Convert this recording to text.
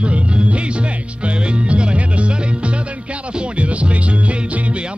He's next, baby. He's going to head to sunny Southern California, the station KGB. I'm